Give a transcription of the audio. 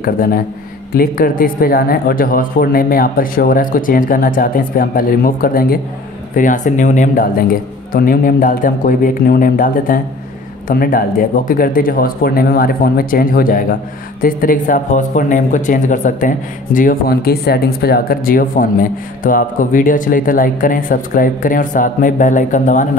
कर देना है। क्लिक करते इस पर जाना है और जो हॉटस्पॉट नेम में यहाँ पर शो हो रहा है इसको चेंज करना चाहते हैं, इस पर हम पहले रिमूव कर देंगे, फिर यहाँ से न्यू नेम डाल देंगे। तो न्यू नेम डालते हैं, हम कोई भी एक न्यू नेम डाल देते हैं, तो हमने डाल दिया। ओके करते जो हॉटस्पॉट नेम है हमारे फ़ोन में चेंज हो जाएगा। तो इस तरीके से आप हॉटस्पॉट नेम को चेंज कर सकते हैं जियो फ़ोन की सेटिंग्स पर जाकर जियो फ़ोन में। तो आपको वीडियो अच्छी लगी तो लाइक करें, सब्सक्राइब करें और साथ में बेल आइकन दबाना।